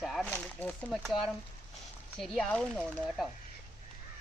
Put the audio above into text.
ചാടുന്നുണ്ട്. Dress മിക്കവാറും ശരിയാവുമെന്ന് തോന്നുന്നു കേട്ടോ.